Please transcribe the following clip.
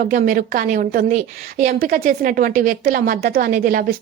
మెరుగ్గానే ఉంటుంది. ఎంపిక చేసినటువంటి వ్యక్తుల మద్దతు అనేది లభిస్తుంది.